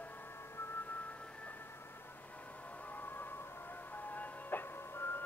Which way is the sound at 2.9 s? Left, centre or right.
Left.